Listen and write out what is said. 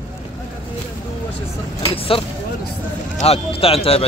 عندك الصرف؟ هاك قطع انت.